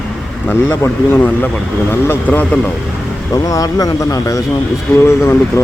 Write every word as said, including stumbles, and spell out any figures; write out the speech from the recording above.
നല്ല പഠിപ്പിക്കുന്ന നല്ല പഠിപ്പിക്കും, നല്ല ഉത്തരവാദിത്തം ഉണ്ടാവും. നമ്മുടെ നാട്ടിലും അങ്ങനെ തന്നെ ഉണ്ട്. ഏകദേശം സ്കൂളുകളൊക്കെ നല്ല ഉത്തരവാദിത്തം.